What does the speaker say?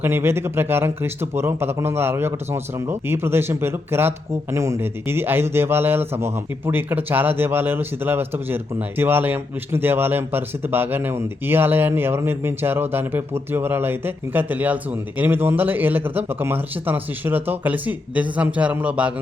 ఒక నివేదిక ప్రకారం క్రీస్తు పూర్వం 1161 సంవత్సరంలో ఈ ప్రదేశం పేరు కిరాత్ కూప్ అని ఉండేది. ఇది 5 దేవాలయాల సమూహం. ఇప్పుడు ఇక్కడ చాలా దేవాలయాలు శిథిలావస్థకు చేరుకున్నాయి. శివాలయం, విష్ణు దేవాలయం పరిస్థితి బాగానే ఉంది. ఈ ఆలయాన్ని ఎవరు నిర్మించారో దానిపై పూర్తి వివరాలు అయితే ఇంకా తెలియాల్సి ఉంది. 800 ఏళ్ల క్రితం ఒక మహర్షి తన శిష్యులతో కలిసి దేశ సంచారంలో భాగంగా